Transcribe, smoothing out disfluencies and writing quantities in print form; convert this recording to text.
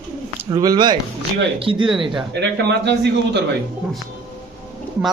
রুবেল ভাই। জি ভাই। কি দিলেন এটা? এটা একটা মাদ্রাজি কবুতর ভাই।